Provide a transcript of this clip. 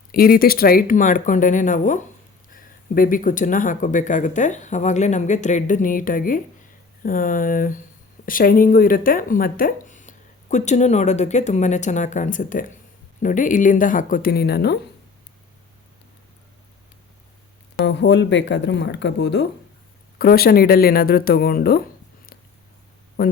ಈ ರೀತಿ ಸ್ಟ್ರೈಟ್ ಮಾಡ್ಕೊಂಡೇ ನಾವು ಬೇಬಿ ಕುಚ್ಚನ್ನು ಹಾಕೋಬೇಕಾಗುತ್ತೆ. ಆವಾಗಲೇ ನಮಗೆ ಥ್ರೆಡ್ ನೀಟಾಗಿ ಶೈನಿಂಗು ಇರುತ್ತೆ ಮತ್ತು ಕುಚ್ಚನ್ನು ನೋಡೋದಕ್ಕೆ ತುಂಬಾ ಚೆನ್ನಾಗಿ ಕಾಣಿಸುತ್ತೆ. ನೋಡಿ, ಇಲ್ಲಿಂದ ಹಾಕ್ಕೋತೀನಿ ನಾನು. ಹೋಲ್ ಬೇಕಾದರೂ ಮಾಡ್ಕೋಬೋದು. ಕ್ರೋಶ ನೀಡಲ್ ಏನಾದರೂ ತೊಗೊಂಡು. ಒಂದು.